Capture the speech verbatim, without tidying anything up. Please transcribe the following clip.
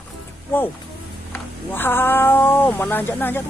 Wow. Wow, mananjak-nanjak.